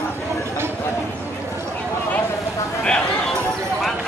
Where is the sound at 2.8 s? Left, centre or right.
Centre.